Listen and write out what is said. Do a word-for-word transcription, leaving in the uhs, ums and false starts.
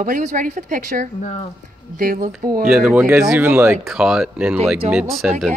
Nobody was ready for the picture. No. They look bored. Yeah, the one guy's even like, like caught in like mid-sentence.